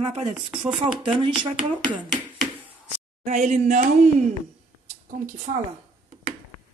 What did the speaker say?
Lá pra dentro. Se for faltando, a gente vai colocando. Pra ele não... Como que fala?